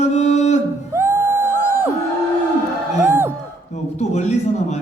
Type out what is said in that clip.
여러분. 네, 또 멀리서나마.